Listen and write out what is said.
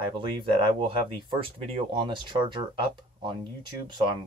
I believe that I will have the first video on this charger up on YouTube, so I'm